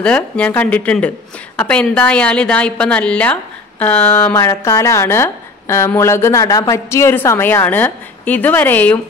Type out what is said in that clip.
ഞാൻ കണ്ടിട്ടുണ്ട്. അപ്പം എന്തായാലും ഇതാ ഇപ്പം നല്ല മഴക്കാലമാണ്, മുളക് നടാൻ പറ്റിയൊരു സമയമാണ്. ഇതുവരെയും.